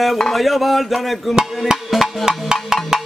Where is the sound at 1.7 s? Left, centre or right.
Centre.